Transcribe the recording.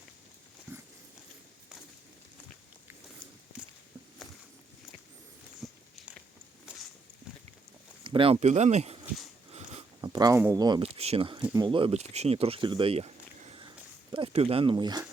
Прямо південний, а право Молдова Батьківщина. І в Молдові Батьківщині трошки людей є. Та й в південному є.